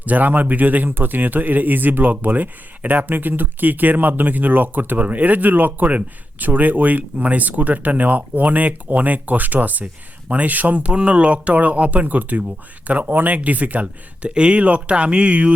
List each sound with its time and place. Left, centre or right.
0.0 s a man's voice: right
10.8 s speech: right